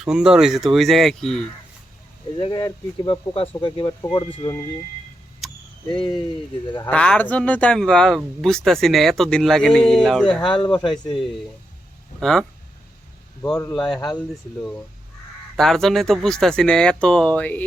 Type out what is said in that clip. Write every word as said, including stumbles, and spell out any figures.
সুন্দর হয়েছে তো। ওই জায়গায় কি? এই জায়গায় আর কি কিবা পোকা সোকা কিবা ঠোকর দিছিল নাকি এই যে জায়গা হাল। তার জন্য তো আমি বা- বুঝতাছি না এতদিন লাগে নাকি এই যে লাউটা। হাল বসাইছে। হ্যাঁ, বরলাই হাল দিছিল। তার জন্য তো বুঝতাছি না এত।